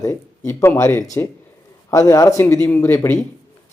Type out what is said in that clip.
இப்போ மாறிடுச்சு. அது அரசின் விதிமுறைப்படி.